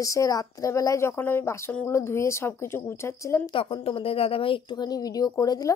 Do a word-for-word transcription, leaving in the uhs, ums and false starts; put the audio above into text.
সে রাত্রেবেলায় যখন আমি বাসনগুলো ধুয়ে সব কিছু গুছাচ্ছিলাম, তখন তোমাদের দাদাভাই একটুখানি ভিডিও করে দিল।